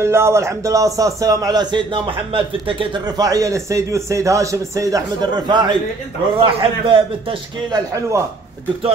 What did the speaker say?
الله والحمد لله والصلاة والسلام على سيدنا محمد في التكيت الرفاعية للسيد والسيد هاشم السيد أحمد الرفاعي. ونرحب بالتشكيلة الحلوة الدكتور.